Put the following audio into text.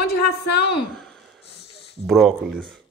De ração. Brócolis.